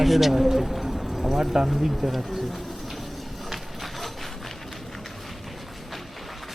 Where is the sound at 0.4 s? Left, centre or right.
Centre.